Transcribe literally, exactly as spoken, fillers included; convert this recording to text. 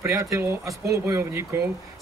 Priateľov a spolubojovníkov.